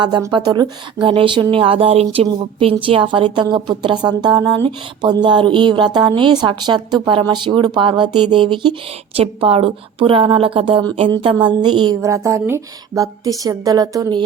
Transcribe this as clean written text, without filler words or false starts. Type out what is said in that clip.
దంపతులు గణేశుణ్ణి ఆదరించి ఒప్పించి ఆ ఫలితంగా పుత్ర సంతానాన్ని పొందారు. ఈ వ్రతాన్ని సాక్షాత్తు పరమశివుడు పార్వతీదేవికి చెప్పాడు. పురాణాల కథ. ఎంతమంది ఈ వ్రతాన్ని భక్తి శ్రద్ధలతో.